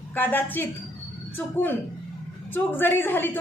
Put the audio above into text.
कदाचित चुकून चूक जरी झाली.